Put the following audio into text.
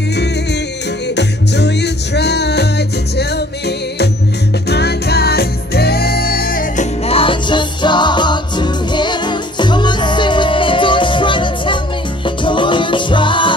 Do you try to tell me my God is dead? I just talk to him. Come on, sing with me. Don't try to tell me. Don't you try.